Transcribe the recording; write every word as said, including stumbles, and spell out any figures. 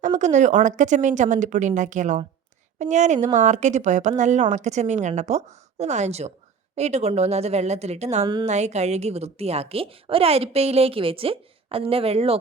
നമുക്കിന്നൊരു ഉണക്കച്ചെമ്മീൻ ചമ്മന്തിപ്പൊടി ഉണ്ടാക്കിയാലോ? അപ്പം ഞാനിന്ന് മാർക്കറ്റിൽ പോയപ്പോൾ നല്ല ഉണക്കച്ചെമ്മീൻ കണ്ടപ്പോൾ അത് വാങ്ങിച്ചു. വീട്ടിൽ കൊണ്ടുവന്ന് അത് വെള്ളത്തിലിട്ട് നന്നായി കഴുകി വൃത്തിയാക്കി ഒരു അരിപ്പയിലേക്ക് വെച്ച് അതിന്റെ വെള്ളം.